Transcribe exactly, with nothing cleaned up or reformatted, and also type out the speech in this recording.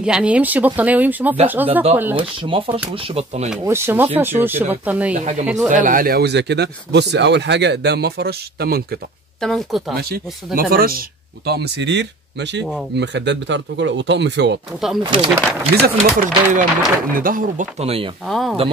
يعني يمشي بطانيه ويمشي مفرش قصدك لا ده ده ولا وش مفرش وش بطانيه. وش مفرش وش يمشي كده. بطانية. ده حاجة style حلو قوي. عالي قوي زي كده. بص أول حاجة ده مفرش تمن قطع. تمن قطع. ماشي. بصوا ده مفرش وطقم سرير، ماشي، wow. المخدات بتاعته كلها، وطقم فوط. وطقم فوط. ماشي. الميزة في المفرش ده إيه بقى؟ المفرش ان ظهره بطانيه. آه. ده.